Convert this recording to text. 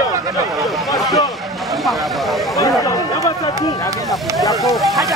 Agenda kujjako.